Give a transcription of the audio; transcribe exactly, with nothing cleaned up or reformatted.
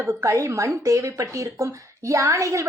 கல் மண் தேவைப்பட்டிருக்கும். யானைகள்.